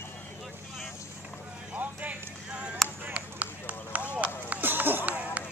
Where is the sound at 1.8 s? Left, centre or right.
Right.